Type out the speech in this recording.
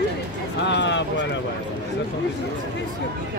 Ah, voilà. J'attendais ça.